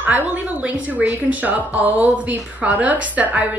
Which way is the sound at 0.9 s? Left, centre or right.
Right.